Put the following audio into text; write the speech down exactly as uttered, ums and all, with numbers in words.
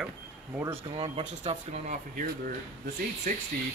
Motor's gone, bunch of stuff's gone off of here. There, this eight sixty.